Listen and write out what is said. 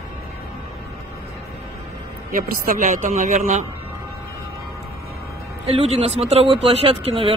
Я представляю, там, наверное, люди на смотровой площадке, наверное,